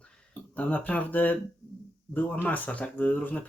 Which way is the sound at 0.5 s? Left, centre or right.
Left.